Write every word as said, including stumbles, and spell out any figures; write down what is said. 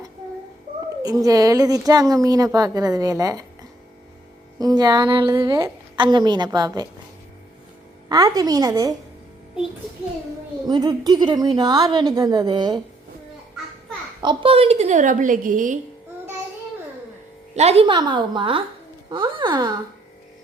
இங்கே எழுதிட்டு அங்கே மீனை பார்க்குறது வேலை. இங்கே ஆன எழுதுவேன், அங்கே மீனை பார்ப்பேன். ஆட்டு மீன் அது மிருட்டிக்கிற மீன். யார் வேண்டி தந்தது? அப்பா வேண்டி தந்தவரா பிள்ளைக்கு? லாஜி மாமாவுமா? ஆ.